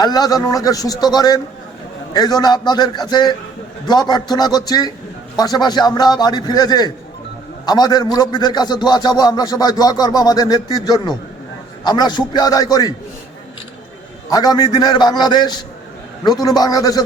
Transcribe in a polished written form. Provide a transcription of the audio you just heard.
আল্লাহ যেন ওনাকে সুস্থ করেন, এই জন্য আপনাদের কাছে দোয়া প্রার্থনা করছি। পাশাপাশি আমরা বাড়ি ফিরে যে আমাদের মুরব্বীদের কাছে দোয়া চাবো, আমরা সবাই দোয়া করবো আমাদের নেত্রীর জন্য। আমরা শুকরিয়া আদায় করি। আগামী দিনের বাংলাদেশ, নতুন বাংলাদেশের।